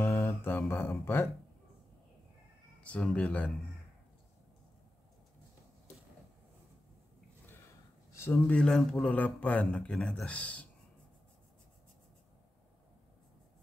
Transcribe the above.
Tambah 4, 9. 98. Okey, naik atas.